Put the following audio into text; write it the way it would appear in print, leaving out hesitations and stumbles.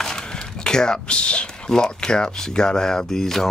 Caps, lock caps, you gotta have these on.